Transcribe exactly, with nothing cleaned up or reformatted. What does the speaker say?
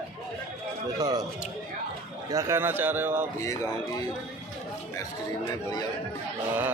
देखा, क्या कहना चाह रहे हो आप? ये गांव की आइसक्रीम है, बढ़िया। हाँ।